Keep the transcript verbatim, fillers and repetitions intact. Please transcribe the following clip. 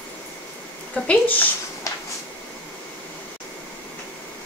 Capiche?